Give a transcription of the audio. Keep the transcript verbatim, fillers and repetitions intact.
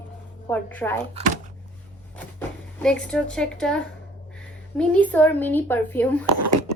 For dry. Next হচ্ছে একটা মিনিসোর mini perfume.